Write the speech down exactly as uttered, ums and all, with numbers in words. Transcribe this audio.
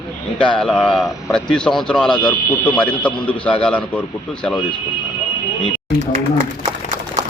ఇంకా అలా ప్రతి సంవత్సరం అలా జరుపుకుంటూ మరింత ముందుకు సాగాలని కోరుకుంటూ సెలవు తీసుకుంటున్నాను. మీ ఉన్నాను.